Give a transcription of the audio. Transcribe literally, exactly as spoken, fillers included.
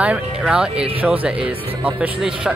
Time round, it shows that it's officially shut.